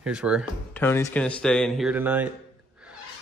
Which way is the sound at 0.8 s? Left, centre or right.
Centre.